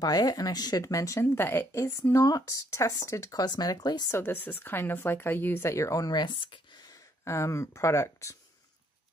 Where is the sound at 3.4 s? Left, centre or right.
Left.